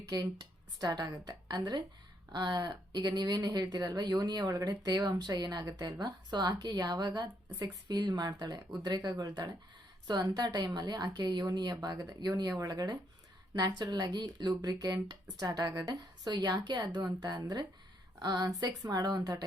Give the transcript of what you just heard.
Start ಆಗುತ್ತೆ. ಅಂದರೆ ಈಗ ನೀವೇನು ಹೇಳ್ತೀರಲ್ವ, ಯೋನಿಯ ಒಳಗಡೆ ತೇವಾಂಶ ಏನಾಗುತ್ತೆ ಅಲ್ವಾ? ಸೊ ಆಕೆ ಯಾವಾಗ ಸೆಕ್ಸ್ ಫೀಲ್ ಮಾಡ್ತಾಳೆ, ಉದ್ರೇಕಗೊಳ್ತಾಳೆ, ಸೊ ಅಂಥ ಟೈಮಲ್ಲಿ ಆಕೆ ಯೋನಿಯ ಒಳಗಡೆ ನ್ಯಾಚುರಲ್ ಆಗಿ ಲೂಬ್ರಿಕೆಂಟ್ ಸ್ಟಾರ್ಟ್ ಆಗುತ್ತೆ. ಸೊ ಯಾಕೆ ಅದು ಅಂತ ಅಂದರೆ, ಸೆಕ್ಸ್ ಮಾಡೋ ಅಂಥ.